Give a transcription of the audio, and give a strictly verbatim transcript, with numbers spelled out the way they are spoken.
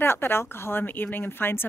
Out that alcohol in the evening and find some.